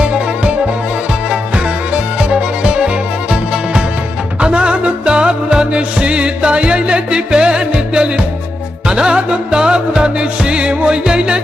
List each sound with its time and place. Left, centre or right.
0.0 s music: right
2.3 s music: right
4.4 s music: right